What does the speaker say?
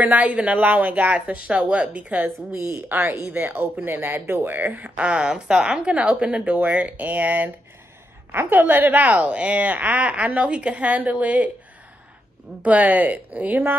We're not even allowing God to show up because we aren't even opening that door. So I'm going to open the door and I'm going to let it out. And I know he can handle it, but